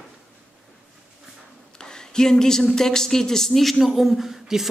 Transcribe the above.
Hier in diesem Text geht es nicht nur um die